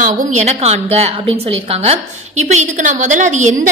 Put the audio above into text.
ஆகும் என காண்க அப்படின்னு சொல்லியிருக்காங்க. இப்போ இதுக்கு நான் முதல்ல அது எந்த